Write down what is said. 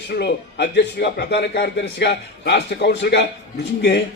లో అధ్యక్షుడిగా, ప్రధాన కార్యదర్శిగా, రాష్ట్ర కౌన్సిల్గా నిజంగా.